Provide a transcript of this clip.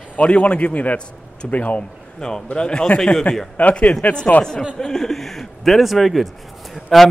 Or do you want to give me that to bring home? No, but I'll pay you a beer. Okay, that's awesome. That is very good.